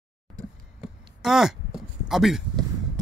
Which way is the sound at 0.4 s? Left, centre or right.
Centre.